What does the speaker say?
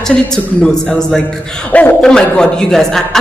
Actually took notes. I was like, oh my god, you guys, I